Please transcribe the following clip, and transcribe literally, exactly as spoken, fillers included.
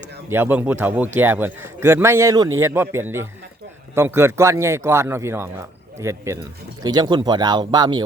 เดี๋ยวเบิ่งผู้เฒ่าผู้แก่เพิ่นเกิดไม่ใหญ่รุ่นนี่เฮ็ดบ่เป็นดิ ต้องเกิดก้อนใหญ่ก้อนเนาะพี่น้องเนาะเฮ็ดเป็นคือจังคุณพ่อดาวบ้ามี。